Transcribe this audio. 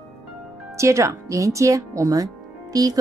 接着连接我们第一个。